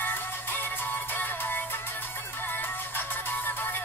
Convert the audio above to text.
이리저리.